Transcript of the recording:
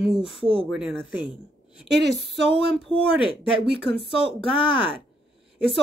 Move forward in a thing. It is so important that we consult God. It's so